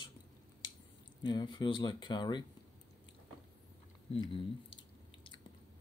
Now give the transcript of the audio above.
Yeah, feels like curry.